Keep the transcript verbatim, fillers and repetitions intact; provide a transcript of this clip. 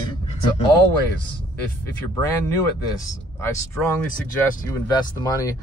To always, if, if you're brand new at this, I strongly suggest you invest the money.